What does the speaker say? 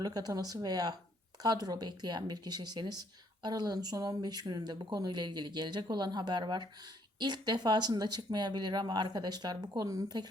Ataması veya kadro bekleyen bir kişiyseniz aralığın son 15 gününde bu konuyla ilgili gelecek olan haber var. İlk defasında çıkmayabilir ama arkadaşlar bu konunun tekrar